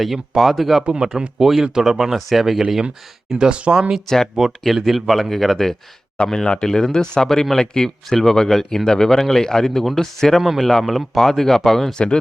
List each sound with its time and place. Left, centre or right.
0.0 s speech: centre
3.3 s speech: right
3.8 s speech: centre
4.0 s speech: centre
4.4 s speech: centre
10.4 s speech: centre
10.7 s speech: centre